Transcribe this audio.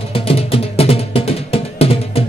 (no speech)